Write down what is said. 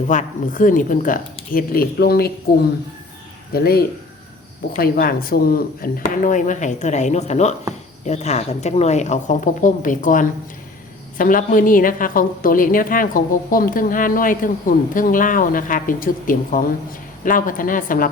วัดมื้อคืนนี่เพิ่นก็เฮ็ดเลขลงในกลุ่ม ก็เลยบ่ค่อยว่างส่งอันฮานอยมาให้เท่าใดเนาะค่ะเนาะ เดี๋ยวถ่ากันจักหน่อย เอาของพ่อพรหมไปก่อน สำหรับมื้อนี้นะคะ ของตัวเลขแนวทางของพ่อพรหม เทิงฮานอย เทิงหุ้น เทิงลาวนะคะ เป็นชุดเต็มของลาวพัฒนาสำหรับ